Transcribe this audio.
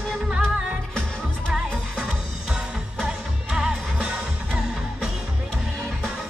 Your mind who's right? What have you done for me lately?